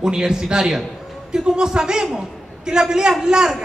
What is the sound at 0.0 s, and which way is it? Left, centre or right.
A man's voice, centre.